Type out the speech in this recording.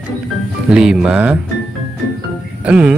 5, 6.